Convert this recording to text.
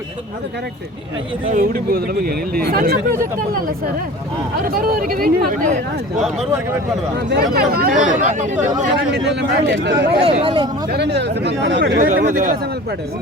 ಅದು ಕರೆಕ್ಟ್. ಉಡುಪಿ ಹೋದ್ರೆ ನಮಗೆ ಇಲ್ಲಿ. ಸಣ್ಣ ಪ್ರಾಜೆಕ್ಟ್ ಅಲ್ಲಲ್ಲ ಸರ್, ಅವರು ಬರುವವರಿಗೆ ವೇಟ್ ಮಾಡ್ತೇವೆ. ಬರುವವರೆಗೆ ವೇಟ್ ಮಾಡುವ. ಕೆಲಸ ಮಲ್ಪಾಡು.